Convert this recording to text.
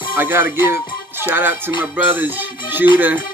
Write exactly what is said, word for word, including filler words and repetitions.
I gotta give shout out to my brothers Judah.